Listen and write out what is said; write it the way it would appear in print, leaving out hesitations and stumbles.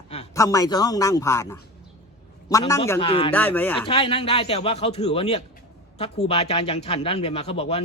อ่ะ ทำไมจะต้องนั่งพานอ่ะ มันนั่งอย่างอื่นได้ไหมอ่ะ ใช่นั่งได้แต่ว่าเขาถือว่าเนี่ย ถ้าครูบาอาจารย์อย่างฉันด้านเวียนมาเขาบอกว่า